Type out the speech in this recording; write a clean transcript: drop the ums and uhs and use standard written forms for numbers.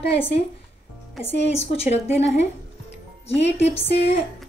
ऐसे ऐसे इसको छिड़क देना है। ये टिप्स से।